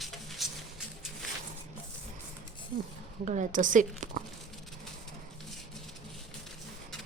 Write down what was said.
गळ्याचा सेप.